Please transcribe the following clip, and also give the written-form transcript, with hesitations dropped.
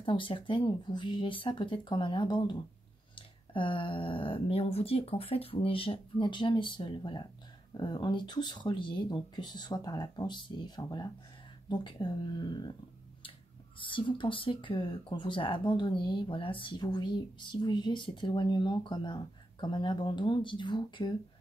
Ou certaines, vous vivez ça peut-être comme un abandon. Mais on vous dit qu'en fait, vous n'êtes jamais seul. Voilà. On est tous reliés, donc que ce soit par la pensée, enfin voilà. Donc, si vous pensez qu'on vous a abandonné, voilà, si vous vivez cet éloignement comme un abandon, dites-vous que